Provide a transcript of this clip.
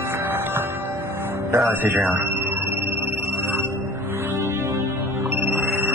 Yes, Adriana.